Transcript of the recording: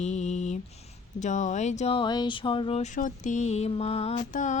জয় জয় সরস্বতী মাতা।